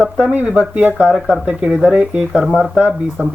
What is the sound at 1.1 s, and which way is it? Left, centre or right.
Speech, centre.